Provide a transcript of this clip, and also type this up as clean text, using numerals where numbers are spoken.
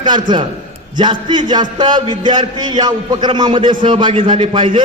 प्रकारचं जास्तीत जास्त विद्यार्थी या उपक्रमामध्ये सहभागी झाले पाहिजे.